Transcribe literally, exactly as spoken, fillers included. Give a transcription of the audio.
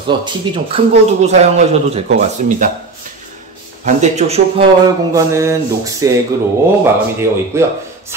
티비 좀 큰 거 두고 사용하셔도 될 것 같습니다. 반대쪽 소파 공간은 녹색으로 마감이 되어 있고요.